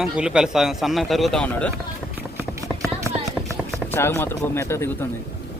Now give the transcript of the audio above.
ఉల్లిపాయలు సన్నగా తరుగుతూ ఉన్నాడు. చాగు మాత్రం మెత్తగా దిగుతుంది.